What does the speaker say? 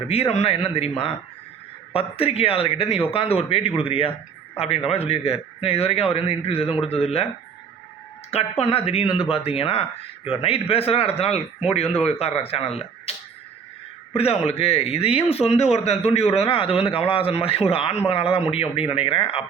வீரம்னா என்ன தெரியுமா? பத்திரிகையாளர்கிட்ட நீங்கள் உட்காந்து ஒரு பேட்டி கொடுக்குறியா அப்படின்ற மாதிரி சொல்லியிருக்காரு. இன்னும் இது வரைக்கும் அவர் எந்த இன்டர்வியூஸ் எதுவும் கொடுத்ததில்லை. கட் பண்ணால் திடீர்னு வந்து பார்த்தீங்கன்னா இவர் நைட் பேசுகிறார், அடுத்த நாள் மோடி வந்து உட்கார்றார் சேனலில். புரியுதா உங்களுக்கு? இதையும் சொந்து ஒருத்தன் தூண்டி விடுறதுனா அது வந்து கமலஹாசன் மாதிரி ஒரு ஆண் மகனால தான் முடியும் அப்படின்னு நினைக்கிறேன்.